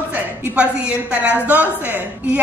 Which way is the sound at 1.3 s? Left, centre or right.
Centre.